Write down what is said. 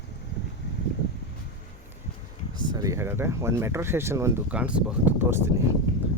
ಸರಿ, ಹಾಗಾದರೆ ಒಂದು ಮೆಟ್ರೋ ಸ್ಟೇಷನ್ ಒಂದು ಕಾಣಿಸ್ಬಹುದು, ತೋರಿಸ್ತೀನಿ.